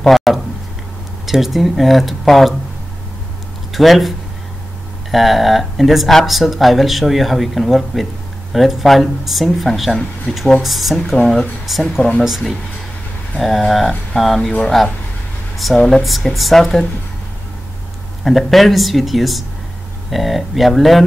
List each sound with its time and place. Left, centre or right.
0.0 s a sound: centre
1.2 s speech: centre
3.7 s speech: centre
5.1 s speech: centre
11.1 s speech: centre
11.6 s speech: centre
18.2 s speech: centre